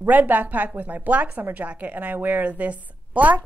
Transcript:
Red backpack with my black summer jacket, and I wear this black